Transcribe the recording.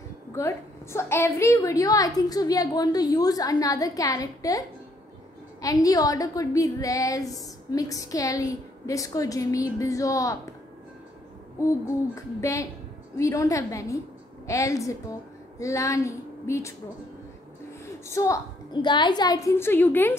Good. So every video, I think so we are going to use another character, and the order could be Rez, Mix Kelly, Disco Jimmy, Bizop, Oogug, Ben. We don't have Benny, El Zippo, Lani, Beach Bro. So guys, I think so you didn't